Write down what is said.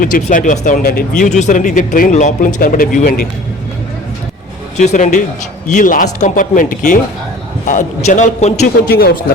Chips లాంటివి వస్తూ ఉండండి. వ్యూ చూసారండి, ఇది ట్రైన్ లోపల నుంచి కనపడే వ్యూ అండి. చూసారండి, ఈ లాస్ట్ కంపార్ట్మెంట్కి జనాలు కొంచెం కొంచెంగా వస్తున్నారు.